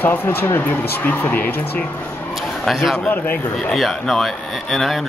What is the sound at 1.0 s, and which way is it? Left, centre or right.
Speech, left.